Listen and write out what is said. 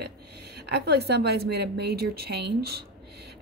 I feel like somebody's made a major change.